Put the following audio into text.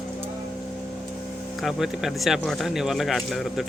కాకపోతే పెద్ద చేప ఒకట నీ వల్ల కావట్లేదు రుద్దటం.